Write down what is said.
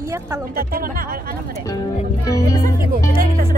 Iya, kalau petir anu, deh. Pesan ki, Bu. Kita sudah.